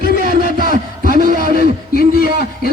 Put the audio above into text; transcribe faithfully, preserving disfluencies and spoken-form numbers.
ஒற்றுமையா இருந்தா தான் தமிழ்நாடு, இந்தியா.